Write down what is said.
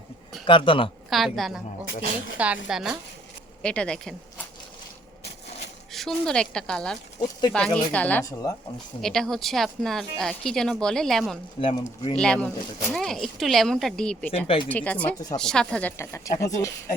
কারদানা। কারদানা, ওকে, কারদানা। এটা দেখেন, সুন্দর একটা কালার, বাঙ্গি প্রত্যেকটা কালার কালার। মাশাআল্লাহ অনেক সুন্দর। এটা হচ্ছে আপনার কি যেন বলে, lemon. Lemon green. Lemon, হ্যাঁ, একটু লেমনটা ডিপ এটা। Same price দিয়ে দিচ্ছি, ঠিক আছে, মাত্র 7000। 7000 টাকা, ঠিক এখন আছে।